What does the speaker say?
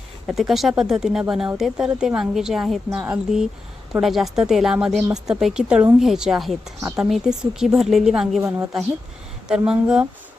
तर ते कशा पद्धतीनं बनवते, तर ते वांगे जे आहेत ना अगदी थोड्या जास्त तेलामध्ये मस्तपैकी तळून घ्यायचे आहेत. आता मी इथे सुकी भरलेली वांगी बनवत आहेत. तर मग.